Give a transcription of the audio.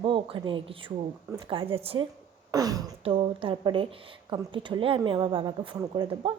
ওখানে কিছু কাজ আছে, তো তারপরে কমপ্লিট হলে আমি আবার বাবাকে ফোন করে দেবো।